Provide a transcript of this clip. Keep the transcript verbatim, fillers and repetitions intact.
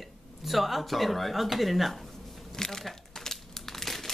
So I'll give it, It's all right. I'll give it a no. Okay.